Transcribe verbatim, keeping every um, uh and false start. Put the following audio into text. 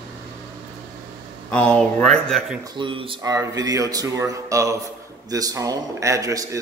All right, that concludes our video tour of this home. Address is